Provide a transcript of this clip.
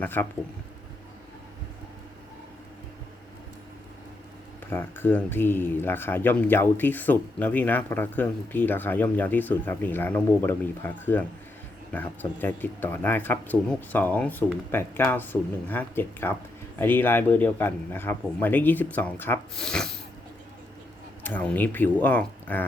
นะครับผม พระเครื่องที่ราคาย่อมเยาที่สุดนะพี่นะพระเครื่องที่ราคาย่อมเยาที่สุดครับนี่ร้านน้องโบบารมีพระเครื่อง นะครับ สนใจติดต่อได้ครับ 0620890157 ครับ ID ไลน์เบอร์เดียวกันนะครับผมหมายเลข22 ครับ เอานี้ผิวออก